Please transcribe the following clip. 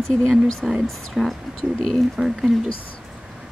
See the underside strapped to the, or kind of just